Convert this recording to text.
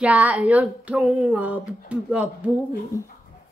Ca nyob thoob pub.